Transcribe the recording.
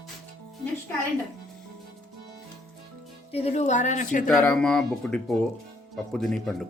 Next calendar, తిథులు, వార, నక్షత్రాలు. సీతారామ బుక్ డిపో, పప్పు తిని పండుకో.